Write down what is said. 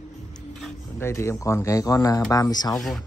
Còn đây thì em còn cái con 36V.